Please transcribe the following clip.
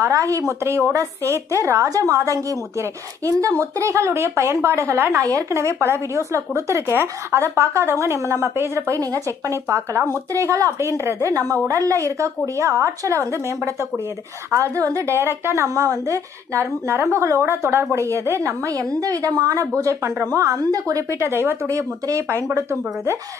வாராகி முத்திரையோட சேர்த்து ராஜமாதங்கி முத்திரை. இந்த முத்திரைகளுடைய பயன்பாடுகளை நான் ஏற்கனவே பல வீடியோஸில் கொடுத்துருக்கேன். அதை பார்க்காதவங்க நம்ம பேஜில் போய் நீங்கள் செக் பண்ணி பார்க்கலாம். முத்திரைகள் அப்படின்றது நம்ம உடலில் இருக்கக்கூடிய ஆற்றலை வந்து மேம்படுத்தக்கூடியது. அது வந்து டைரக்டாக நம்ம வந்து நரம்புகளோட தொடர்புடையது. நம்ம எந்த விதமான பூஜை பண்ணுறோமோ அந்த குறிப்பிட்ட தெய்வத்துடைய முத்திரையை பயன்படுத்தும் பொழுது